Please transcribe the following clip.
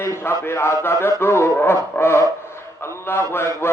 সাপের আযাব এত। আল্লাহু আকবার।